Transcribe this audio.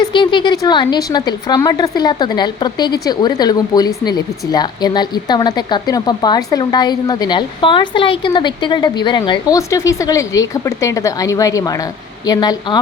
കേന്ദ്രീകരിച്ചുള്ള അന്വേഷണത്തിൽ from address ഇല്ലാത്തതിനാൽ പ്രത്യേകിച്ച് ഒരു തെളിവും പോലീസിന് ലഭിച്ചില്ല. എന്നാൽ ഇത്തവണത്തെ കത്തിനൊപ്പം പാഴ്സൽ ഉണ്ടായിരുന്നതിനാൽ പാഴ്സൽ അയക്കുന്ന വ്യക്തികളുടെ വിവരങ്ങൾ പോസ്റ്റ് ഓഫീസുകളിൽ രേഖപ്പെടുത്തേണ്ടത് അനിവാര്യമാണ്. എന്നാൽ ആ